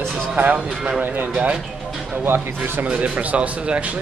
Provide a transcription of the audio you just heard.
This is Kyle, he's my right-hand guy. I'll walk you through some of the different salsas, actually.